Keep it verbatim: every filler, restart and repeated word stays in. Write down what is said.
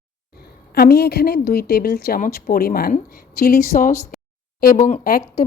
আমি এখানে দুই টেবিল চামচ পরিমাণ চিলি সস এবং এক।